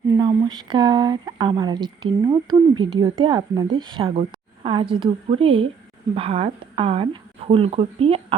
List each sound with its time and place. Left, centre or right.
0.1 s a woman's voice: centre